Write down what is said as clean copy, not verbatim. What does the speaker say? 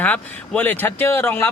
ครับ Wireless Charger รองรับ